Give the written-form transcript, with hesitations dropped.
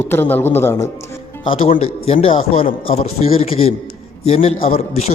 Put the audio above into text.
ഉത്തരം നൽകുന്നതാണ്. അതുകൊണ്ട് എന്റെ ആഹ്വാനം അവർ സ്വീകരിക്കുകയും എന്നിൽ അവർ